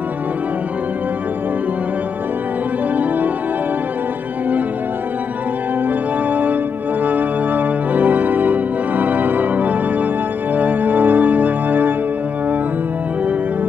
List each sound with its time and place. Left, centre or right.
6.3 s organ: right
10.5 s music: right